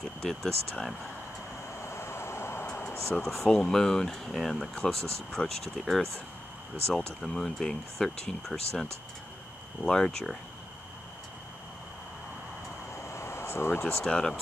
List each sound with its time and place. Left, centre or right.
0.2 s speech: centre
1.8 s vehicle: left
3.1 s speech: centre
3.4 s speech: centre
9.8 s speech: centre
13.0 s a sound: left
13.8 s speech: centre